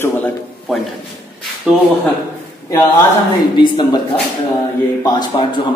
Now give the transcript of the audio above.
वाला पॉइंट है। तो आज हमने 20 नंबर का ये 5 पार्ट जो हम।